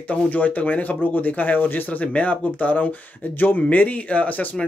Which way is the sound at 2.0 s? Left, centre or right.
Left.